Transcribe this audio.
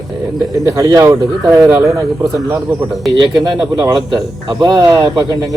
இந்த ஹலியாவோட்டுக்கு தலைவரால் எனக்கு பிரசன்ட்லாம் அனுப்பப்பட்டது. இயக்கம் தான் என்ன புள்ள வளர்த்தது. அப்போ பக்கம்.